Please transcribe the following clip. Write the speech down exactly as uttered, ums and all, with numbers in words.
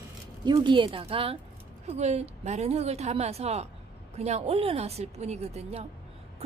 여기에다가 흙을, 마른 흙을 담아서 그냥 올려놨을 뿐이거든요.